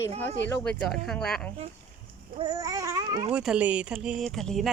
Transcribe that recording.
เขาสิลงไปจอดข้างล่าง อุ้ยทะเลทะเลทะเลน่า